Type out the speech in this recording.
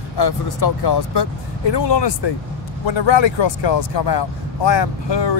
For the stock cars. But in all honesty, when the rallycross cars come out, I am purring.